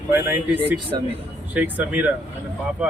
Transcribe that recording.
596 Sheikh Sameera అనే పాప.